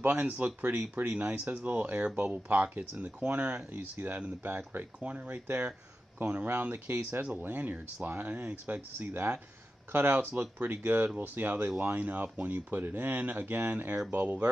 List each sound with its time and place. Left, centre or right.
0.0 s speech: right
3.7 s speech: right
8.9 s speech: right